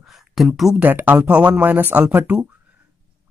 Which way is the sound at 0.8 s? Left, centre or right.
Right.